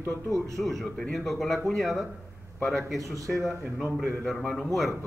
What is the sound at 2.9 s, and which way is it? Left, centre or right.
Speech, right.